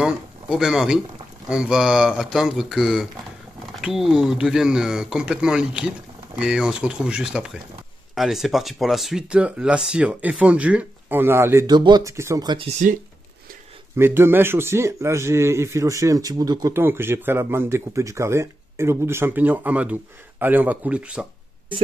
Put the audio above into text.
Au bain-marie, on va attendre que tout devienne complètement liquide et on se retrouve juste après. Allez, c'est parti pour la suite. La cire est fondue. On a les deux boîtes qui sont prêtes ici. Mes deux mèches aussi. Là, j'ai effiloché un petit bout de coton que j'ai préalablement découpé du carré. Et le bout de champignon amadou. Allez, on va couler tout ça.